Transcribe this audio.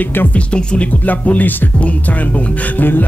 Qu'un fils tombe sous les coups de la police. Boom time boom. Le